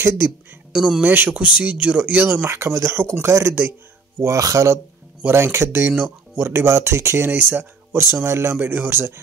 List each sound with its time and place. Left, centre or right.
0.7 s speech: centre
1.0 s speech: right
2.5 s speech: right
4.2 s speech: right